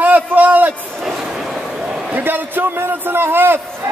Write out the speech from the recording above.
Half, Alex. You got 2 minutes and a half.